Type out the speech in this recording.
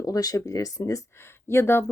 Ulaşabilirsiniz. Ya da